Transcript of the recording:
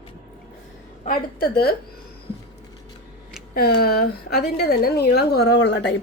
അടുത്തത് അതിന്റെ തന്നെ നീളം കുറവുള്ള ടൈപ്പ്.